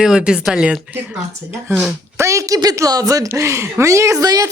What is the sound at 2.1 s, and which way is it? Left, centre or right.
Speech, right.